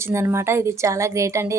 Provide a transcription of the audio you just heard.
అనమాట. ఇది చాలా గ్రేట్ అండి.